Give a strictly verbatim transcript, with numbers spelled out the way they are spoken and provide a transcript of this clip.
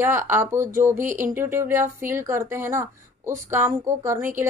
आप जो भी इंट्यूटिवली आप फील करते हैं ना, उस काम को करने के लिए।